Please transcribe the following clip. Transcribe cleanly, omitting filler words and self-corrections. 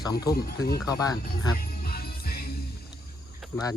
2 ทุ่มถึงเข้าบ้านนะครับ บ้าน